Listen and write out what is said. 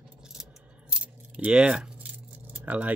Yeah, I like.